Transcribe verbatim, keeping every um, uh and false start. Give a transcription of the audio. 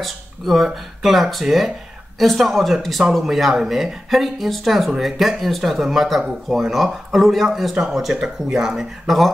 Class ရဲ့ instance object တိဆောက်လို့မရပါမယ်။ အဲ့ဒီ instance ဆိုတဲ့ get instance ဆိုတဲ့ method ကိုခေါ်ရင်တော့အလိုလျောက် instance object တစ်ခုရမယ်။၎င်း။